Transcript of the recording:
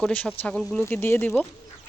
করে সব ছাগলগুলোকে দিয়ে দিব।